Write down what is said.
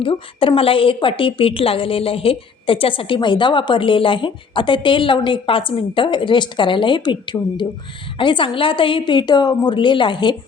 घेऊ. तर मला एक वाटी पीठ लागलेलं आहे, त्याच्यासाठी मैदा वापरलेला आहे. आता तेल लावून एक 5 मिनटं रेस्ट करायला हे पीठ ठेवून देऊ. आणि चांगलं आता हे पीठ मुरलेलं आहे.